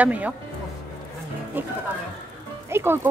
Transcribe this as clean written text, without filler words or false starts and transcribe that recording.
ダメよ。行こう行こう。